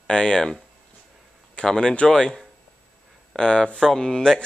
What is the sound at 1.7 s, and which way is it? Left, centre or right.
Speech, centre.